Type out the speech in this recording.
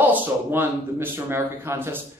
Also won the Mr. America contest.